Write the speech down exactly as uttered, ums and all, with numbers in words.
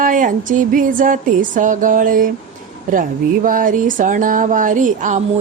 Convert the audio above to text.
यांची भिजती सगळे. रविवारी सणावारी आमु.